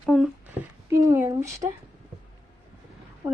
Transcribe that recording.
Onu bilmiyorum işte.